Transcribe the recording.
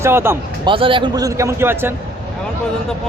চাওয়া দাম বাজারে এখন পর্যন্ত কেমন কি পাচ্ছেন? এখন পর্যন্ত।